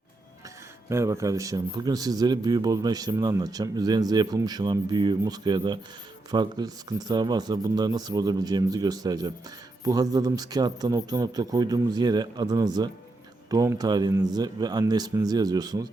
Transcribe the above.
Merhaba kardeşlerim. Bugün sizlere büyü bozma işlemini anlatacağım. Üzerinize yapılmış olan büyü, muska ya da farklı sıkıntılar varsa bunları nasıl bozabileceğimizi göstereceğim. Bu hazırladığımız kağıtta nokta nokta koyduğumuz yere adınızı, doğum tarihinizi ve anne isminizi yazıyorsunuz.